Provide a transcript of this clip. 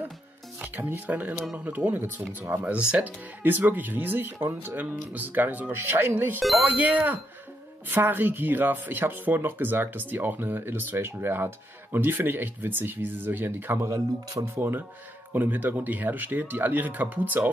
Ich kann mich nicht daran erinnern, noch eine Drohne gezogen zu haben. Also das Set ist wirklich riesig und es ist gar nicht so wahrscheinlich. Oh yeah! Farigiraf. Ich habe es vorhin noch gesagt, dass die auch eine Illustration Rare hat. Und die finde ich echt witzig, wie sie so hier in die Kamera lugt von vorne und im Hintergrund die Herde steht, die alle ihre Kapuze auf.